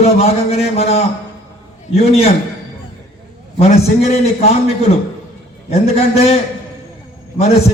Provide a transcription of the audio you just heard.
భాగంగానే మన యూనియన్, మన సింగరేణి కార్మికులు, ఎందుకంటే మన